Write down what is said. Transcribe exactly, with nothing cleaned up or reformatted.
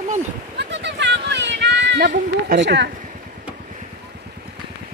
Matutumba ako eh na. Nabunggo ko siya.